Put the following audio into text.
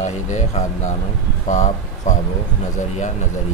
ख़ानदानों, ख्वाब ख्वाबों, नज़रिया नज़रिए।